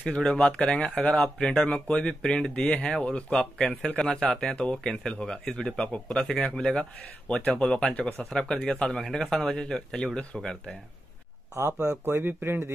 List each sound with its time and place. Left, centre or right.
0.0 s speech: centre
11.5 s speech: right
12.0 s speech: right